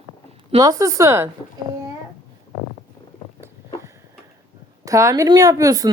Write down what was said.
Nasılsın? Tamir mi yapıyorsun?